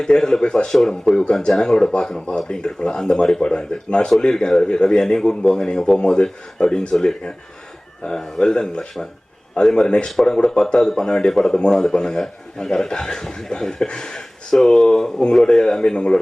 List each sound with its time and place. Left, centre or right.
0.0 s speech: centre